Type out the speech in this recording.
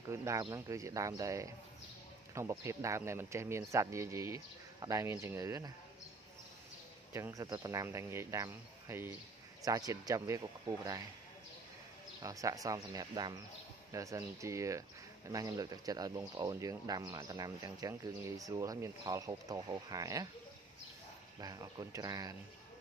គឺដើមហ្នឹងគឺជាដើមដែលក្នុងប្រភេទដើមដែលមិនចេះមានសត្វយាយីអត់ដែលមានជំងឺណា។ អញ្ចឹងសុទ្ធតែដំណាំដែលងាយដាំ ហើយសារជាតិចិញ្ចឹមវាក៏ខ្ពស់ដែរ ស័ក្តិសមសម្រាប់ដាំ។ បើសិនជាបានខ្ញុំលើកទឹកចិត្តឲ្យបងប្អូនយើងដាំដំណាំអញ្ចឹងគឺងាយស្រួល ហើយមានផលហូបតហូបហែណា។ បាទ អរគុណច្រើន។